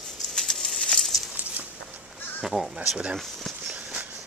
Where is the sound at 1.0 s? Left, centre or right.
Centre.